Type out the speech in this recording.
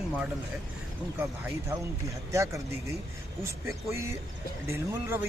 Model है, उनका भाई था, उनकी हत्या कर दी गई, उस पर कोई ढिलमुल रवैया।